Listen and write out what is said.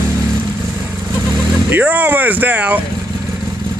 You're almost out.